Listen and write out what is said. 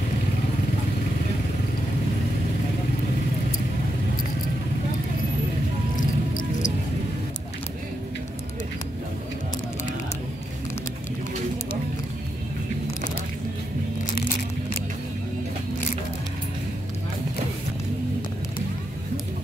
(no speech)